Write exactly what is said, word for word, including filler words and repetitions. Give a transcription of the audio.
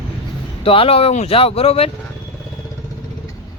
તો હાલો, હવે હું જાઉં, બરોબર?